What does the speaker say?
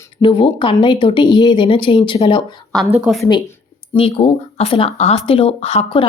నువ్వు కన్నయ్యతోటి ఏదైనా చేయించగలవు. అందుకోసమే నీకు అసలు ఆస్తిలో హక్కు.